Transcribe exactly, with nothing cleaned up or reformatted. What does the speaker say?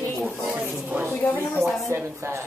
We go over number seven. Seven five.